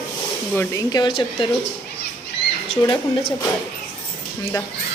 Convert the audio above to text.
Good. ఇంకెవరు చెప్తారు? చూడకుండా చెప్పాలి. ఉందా?